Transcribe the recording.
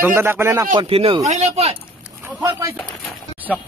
Tum ta dak pen nang pon phinu.